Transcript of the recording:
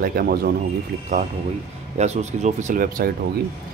Like Amazon होगी, फ्लिपकार्ट हो गई, या असूस की जो ऑफिशियल वेबसाइट होगी।